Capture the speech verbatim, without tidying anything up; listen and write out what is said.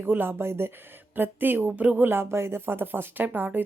ಲಾಭ ಇದೆ, ಪ್ರತಿಯೊಬ್ಬರಿಗೂ ಲಾಭ ಇದೆ. For the first time ನಾನು.